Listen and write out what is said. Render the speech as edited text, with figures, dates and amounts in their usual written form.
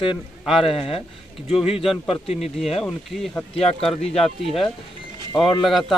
आ रहे हैं कि जो भी जनप्रतिनिधि हैं उनकी हत्या कर दी जाती है और लगातार।